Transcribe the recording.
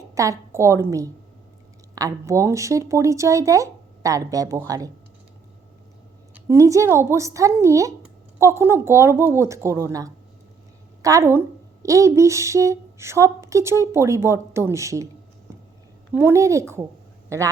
তার কর্মে, আর বংশের পরিচয় দেয় তার ব্যবহারে। নিজের অবস্থান নিয়ে কখনো গর্ববোধ করো না, কারণ এই বিশ্বে সব কিছুই পরিবর্তনশীল। মনে রেখো।